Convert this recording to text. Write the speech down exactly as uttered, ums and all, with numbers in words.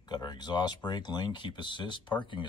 Got our exhaust brake, lane keep assist, parking